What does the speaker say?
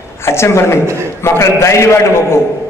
അച്ഛൻ പറഞ്ഞു, മക്കൾ ധൈര്യമായിട്ട് പോകൂ.